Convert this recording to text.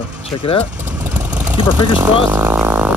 Check it out. Keep our fingers crossed.